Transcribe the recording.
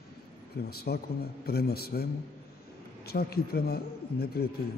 Prema svakome, prema svemu, čak i prema neprijateljima.